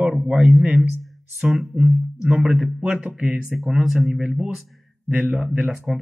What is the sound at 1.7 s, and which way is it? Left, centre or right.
Speech, centre.